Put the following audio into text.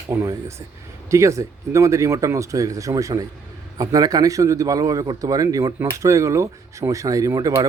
On হয়ে গেছে, ঠিক আছে। কিন্তু আমাদের রিমোটটা নষ্ট হয়ে গেছে, সমস্যা নেই। আপনারা কানেকশন যদি ভালোভাবে করতে পারেন, রিমোট নষ্ট হয়ে গেলেও সমস্যা নেই। রিমোটে 12।